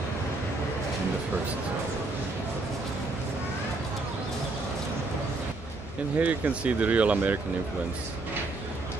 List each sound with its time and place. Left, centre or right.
6.1 s speech: right